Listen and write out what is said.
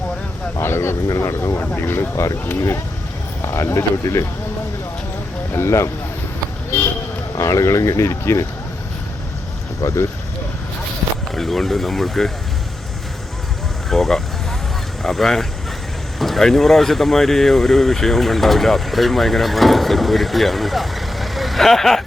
ആളുകളൊക്കെ ഇങ്ങനെ നടക്കും, വണ്ടികൾ പാർക്കിങ്, ആലിന്റെ ചോട്ടിൽ എല്ലാം ആളുകളിങ്ങനെ ഇരിക്കുന്നു. അപ്പം അത് കണ്ടുകൊണ്ട് നമ്മൾക്ക് പോകാം. അപ്പം കഴിഞ്ഞ പ്രാവശ്യത്തെ മാതിരി ഒരു വിഷയവും ഉണ്ടാവില്ല. അത്രയും ഭയങ്കരമായ സെക്യൂരിറ്റിയാണ്.